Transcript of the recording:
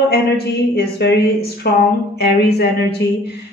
Energy is very strong, Aries energy.